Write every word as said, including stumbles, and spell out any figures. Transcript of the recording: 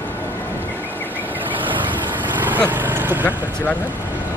Huh, cukup kan kecilan kan?